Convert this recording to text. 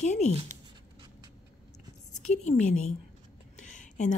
Skinny. Skinny Mini. And